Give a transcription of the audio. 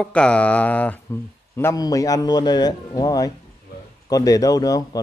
Cả năm mình ăn luôn đây đấy, đúng không anh? Còn để đâu nữa không? Còn.